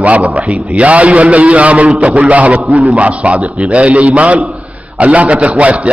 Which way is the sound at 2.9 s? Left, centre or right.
Right.